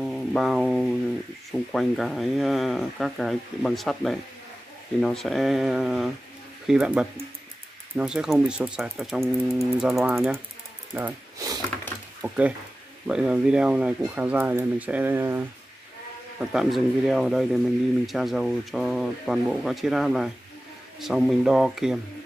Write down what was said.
Bao xung quanh các cái bằng sắt này thì nó sẽ, khi bạn bật nó sẽ không bị sột sẹt ở trong ra loa nhé. Đấy. Ok, vậy là video này cũng khá dài nên mình sẽ tạm dừng video ở đây để mình đi mình tra dầu cho toàn bộ các chiết áp này, sau mình đo kiềm.